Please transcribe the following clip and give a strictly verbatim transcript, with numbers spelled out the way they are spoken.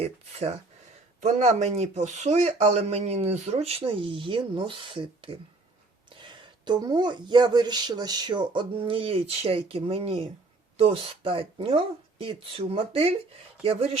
Вона мені пасує, але мені незручно її носити. Тому я вирішила, що однієї чайки мені достатньо, і цю модель я вирішила.